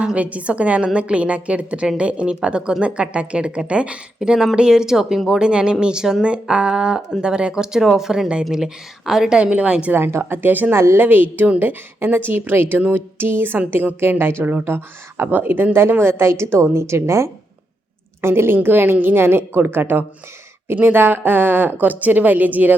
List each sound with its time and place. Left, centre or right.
0.0 s a woman's voice: right
4.2 s a woman's voice: centre
9.5 s a woman's voice: right
9.9 s a woman's voice: right
10.8 s a woman's voice: right
14.4 s a woman's voice: right
18.2 s a woman's voice: right